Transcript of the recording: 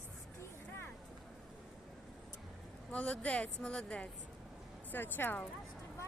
Град. Молодець, молодець. Все, чао.